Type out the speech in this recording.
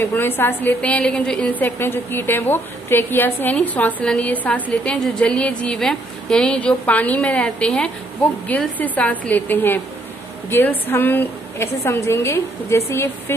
फेफड़ों में सांस लेते हैं, लेकिन जो इंसेक्ट हैं, जो कीट हैं, वो ट्रेकिया से यानी श्वास नली से सांस लेते हैं। जो जलीय जीव हैं यानी जो पानी में रहते हैं वो गिल्स से सांस लेते हैं। गिल्स हम ऐसे समझेंगे जैसे ये फिश।